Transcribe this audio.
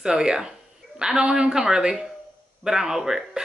I don't want him to come early, but I'm over it.